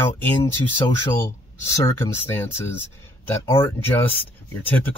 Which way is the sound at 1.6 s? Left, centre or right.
Centre.